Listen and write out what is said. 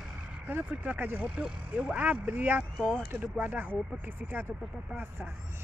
Quando eu fui trocar de roupa, eu abri a porta do guarda-roupa que fica a roupa pra passar.